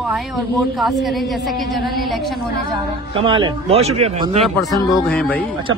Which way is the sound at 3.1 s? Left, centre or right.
Centre.